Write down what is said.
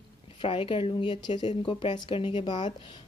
Fry कर लूँगी अच्छे से इनको प्रेस करने के बाद।